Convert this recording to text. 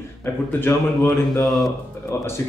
I put the German word in the, as you